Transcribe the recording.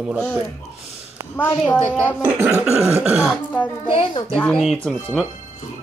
もらって。マリオやめてなかったんです。ディズニーつむつむ。